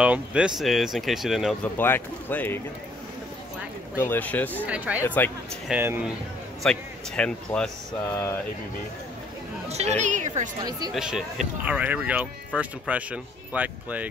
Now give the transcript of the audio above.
So this is, in case you didn't know, the Black Plague. Black Plague. Delicious. Can I try it? It's like 10. It's like 10 plus ABV. Should let me get your first one. Let me see. This shit. All right, here we go. First impression, Black Plague.